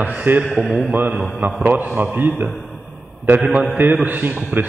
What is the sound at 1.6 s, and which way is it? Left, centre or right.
Speech, right.